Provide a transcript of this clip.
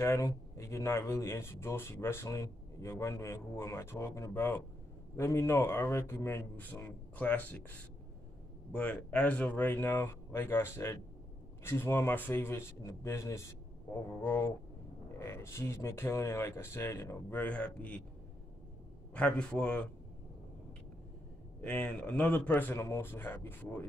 Channel and you're not really into Joshi wrestling and you're wondering who am I talking about, let me know. I recommend you some classics. But as of right now, like I said, she's one of my favorites in the business overall, and she's been killing it, like I said, and I'm very happy for her. And another person I'm also happy for